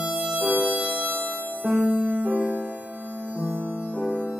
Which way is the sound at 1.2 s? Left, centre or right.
Left.